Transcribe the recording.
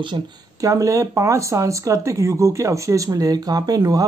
क्या मिले हैं? 5 सांस्कृतिक युगों के अवशेष मिले हैं। कहाँ पे? नोहा।